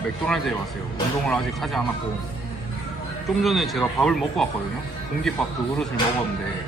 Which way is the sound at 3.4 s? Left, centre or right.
Centre.